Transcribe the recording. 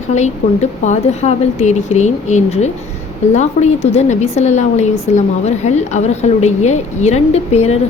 கொண்டு பாதுகாவல் தேடுகிறேன் என்று அல்லாஹுடைய தூதர் நபி ஸல்லல்லாஹு அலைஹி வஸல்லம் அவர்கள் அவர்களுடைய இரண்டு பேரர்கள்.